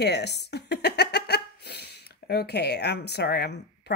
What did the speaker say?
Kiss. Okay, I'm sorry. I'm